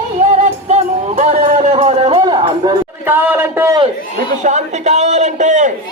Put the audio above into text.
రక్తము. బలే బలే బలే బలే. అందరికీ కావాలంటే, మీకు శాంతి కావాలంటే.